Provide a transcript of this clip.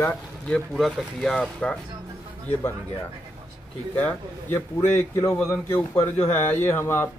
ये पूरा तकिया आपका ये बन गया, ठीक है। ये पूरे 1 किलो वज़न के ऊपर जो है ये हम आप।